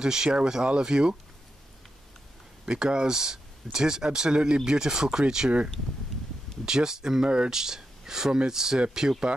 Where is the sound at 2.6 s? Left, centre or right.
Right.